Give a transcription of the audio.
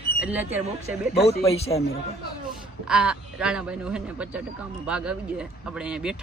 એટલે અત્યારે બોક્સે બેઠા છીએ. बहुत પૈસા है मेरे पास. આ રાણાભાઈ નો હે ને 50%માં ભાગ આવી ગયો. આપણે અહીંયા બેઠા.